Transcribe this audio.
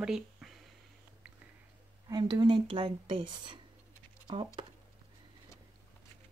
I'm doing it like this. Up.